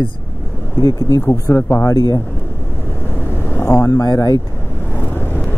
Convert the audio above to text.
देखिए कितनी खूबसूरत पहाड़ी है on my right.